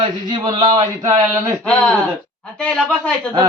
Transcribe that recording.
जीवन लावायची टाळायला नसते उगाचच. आणि त्याला बसायचं.